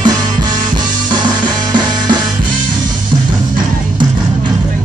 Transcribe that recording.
(no speech)